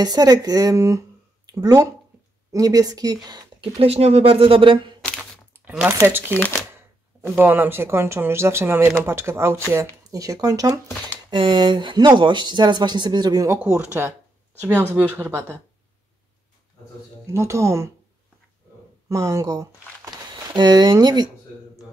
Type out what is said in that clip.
Serek blue, niebieski, taki pleśniowy, bardzo dobry. Maseczki, bo nam się kończą już. Zawsze mamy jedną paczkę w aucie i się kończą. Nowość, zaraz właśnie sobie zrobimy. O kurczę, zrobiłam sobie już herbatę. No tą. Mango. Nie.